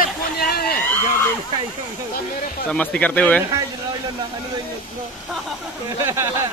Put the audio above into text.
सब मस्ती करते हुए।